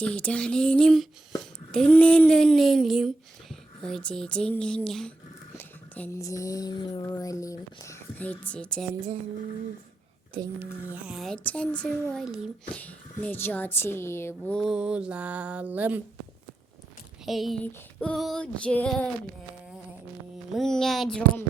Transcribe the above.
Dönelim, dönelim, hadi dünya, dönelim, hadi dönelim, dünya dönelim, Necati'yi bulalım. Hey ucanım,